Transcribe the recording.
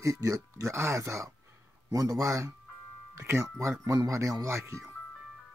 Your eyes out. Wonder why they can't. Wonder why they don't like you.